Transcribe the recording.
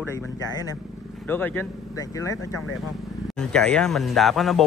Đi mình chạy anh em. Được rồi Trinh, đèn chữ led ở trong đẹp không? Mình chạy á, mình đạp á nó.